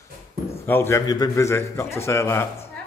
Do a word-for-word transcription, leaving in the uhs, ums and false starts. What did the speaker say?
Well, Jem, you've been busy, got to say that.